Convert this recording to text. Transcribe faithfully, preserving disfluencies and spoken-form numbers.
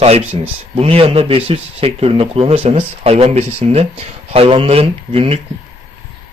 Sahipsiniz. Bunun yanında besi sektöründe kullanırsanız hayvan besisinde hayvanların günlük.